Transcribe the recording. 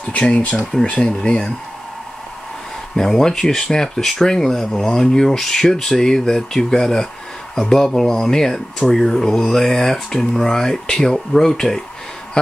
To change something or send it in. Now once you snap the string level on, you should see that you've got a bubble on it for your left and right tilt rotate.